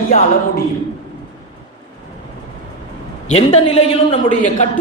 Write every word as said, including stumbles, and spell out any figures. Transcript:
கையாள முடியும். எந்த நிலையிலும் நம்முடைய கட்டு.